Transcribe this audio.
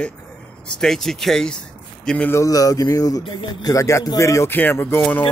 State your case. Give me a little love. Give me a little, because I got the video camera going on.